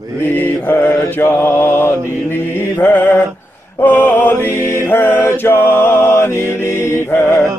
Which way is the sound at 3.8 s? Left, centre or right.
Left.